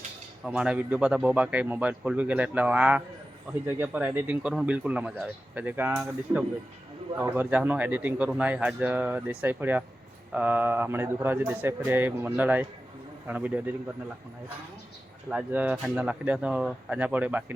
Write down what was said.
અમારા વિડીયો બધા બહુ બાકી, મોબાઈલ ખોલવી ગયેલા, એટલે આ અહીં જગ્યા પર એડિટિંગ કરું બિલકુલ ના મજા આવે, કે જે કાં ડિસ્ટર્બ હોય. તો ઘર જવાનું એડિટિંગ કરું ના. આજ દેસાઈ ફળ્યા, હમણાં દુસરા જે દેસાઈ ફળિયા એ મંડળ આવે, ઘણા વિડીયો એડિટિંગ કરીને લાખવું ના. એટલે આજ સાંજના લાખી દે તો આજે પડે બાકી.